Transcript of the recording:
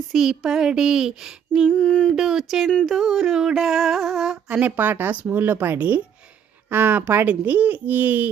పడి నిండు చందురుడా అనే పాట స్మూల్లో పాడింది. ఈ.